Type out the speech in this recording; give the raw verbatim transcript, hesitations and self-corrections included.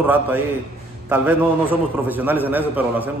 Un rato ahí. Tal vez no, no somos profesionales en eso, pero lo hacemos.